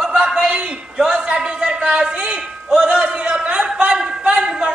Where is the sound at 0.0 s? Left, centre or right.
Centre.